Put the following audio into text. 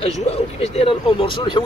الأجواء وكيفاش دايرة الأمور، شنو.